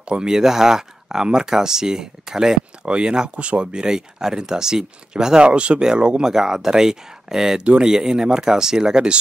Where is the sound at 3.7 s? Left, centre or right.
Right.